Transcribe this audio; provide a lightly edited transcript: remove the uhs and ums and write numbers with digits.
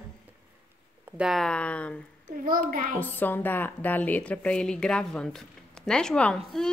Da Vogais. O som da letra para ele ir gravando. Né, João?